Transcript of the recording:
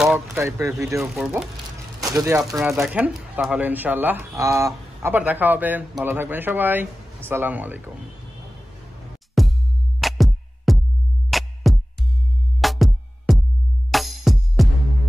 Blog টাইপের video করব। যদি আপনারা দেখেন তাহলে ইনশাআল্লাহ আবার দেখা হবে। ভালো থাকবেন সবাই, আসসালামু আলাইকুম।